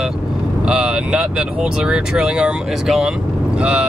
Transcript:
The nut that holds the rear trailing arm is gone.